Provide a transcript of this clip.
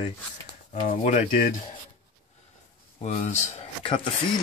What I did was cut the feed.